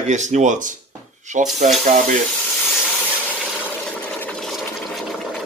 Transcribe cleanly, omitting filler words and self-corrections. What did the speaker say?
0,8 sakkfel kb.